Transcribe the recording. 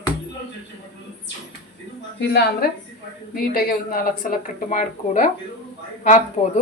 ಇಲ್ಲ ಅಂದರೆ ನೀಟಾಗಿ ಒಂದು 4 ಸಲ ಕಟ್ ಮಾಡಿ ಕೂಡ ಹಾಕ್ಬೋದು.